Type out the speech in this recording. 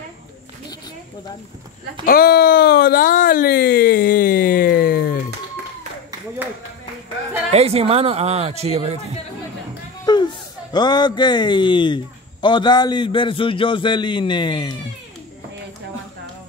¡Oh, dale! Ey, sin mano. Ah, chilla. Ok. Odalis versus Joseline.